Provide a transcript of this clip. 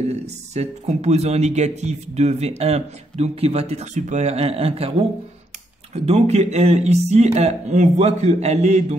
Cette composant négatif de V1 donc qui va être supérieur à 1 carreau. Donc ici, on voit qu'elle est.